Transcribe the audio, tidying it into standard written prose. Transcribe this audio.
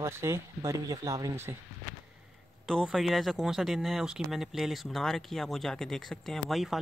से भरी हुई है फ्लावरिंग से। तो फर्टिलाइज़र कौन सा देना है उसकी मैंने प्लेलिस्ट बना रखी है, आप वो जाके देख सकते हैं। वही।